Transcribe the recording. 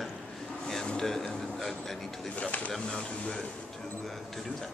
And I need to leave it up to them now to do that.